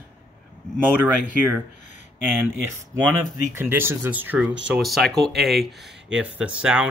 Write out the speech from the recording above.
motor right here, and if one of the conditions is true, so with cycle A, if the sound